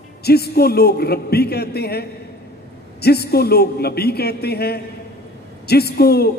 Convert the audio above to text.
जिसको लोग रब्बी कहते हैं, जिसको लोग नबी कहते हैं, जिसको।